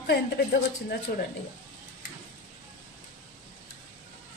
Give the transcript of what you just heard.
ఎంత పెద్దగా వచ్చిందో చూడండి.